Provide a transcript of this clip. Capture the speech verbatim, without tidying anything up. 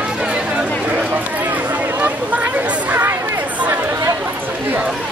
Miley Cyrus.